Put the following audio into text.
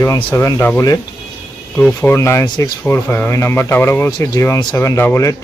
01788249645। আমি নাম্বারটা আবারও বলছি, 01788।